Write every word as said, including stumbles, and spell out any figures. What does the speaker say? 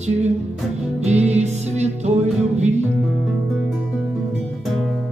И святой любви.